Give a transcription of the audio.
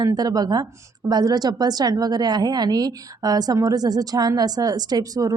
नंतर बघा, बाजूला चप्पल स्टँड वगैरे आहे आणि समोरच असं छान असं स्टेप्सवरून.